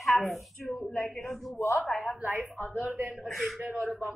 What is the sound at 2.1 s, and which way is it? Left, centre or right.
A woman's voice, right.